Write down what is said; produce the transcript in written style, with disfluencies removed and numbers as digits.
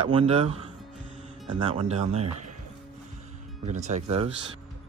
That window and that one down there. We're gonna take those.